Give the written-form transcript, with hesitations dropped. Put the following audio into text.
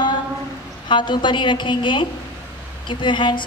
हाथ ऊपर ही रखेंगे। Keep your hands.